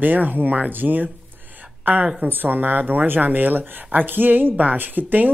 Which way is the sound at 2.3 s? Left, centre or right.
Right.